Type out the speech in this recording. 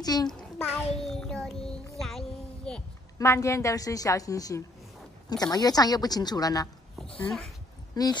星，满天都是小星星。你怎么越唱越不清楚了呢？嗯，你。